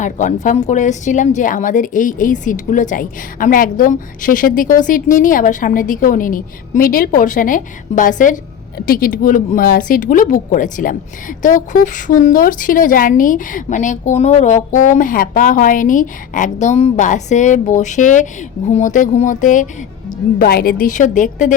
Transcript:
আর confirm করে এসেছিলাম যে আমাদের এই এই সিটগুলো চাই। আমরা একদম শেষের দিকেও সিট নিইনি, আবার সামনের দিকেও নিইনি, মিডল পোর্শনে বাসের টিকিটগুলো সিটগুলো বুক করেছিলাম। তো খুব সুন্দর ছিল জার্নি, মানে কোনো রকম হ্যাপা হয়নি। একদম বাসে বসে ঘুমোতে ঘুমোতে বাইরের দৃশ্য দেখতে।